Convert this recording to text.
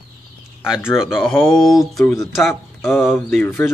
I drilled a hole through the top of the refrigerator.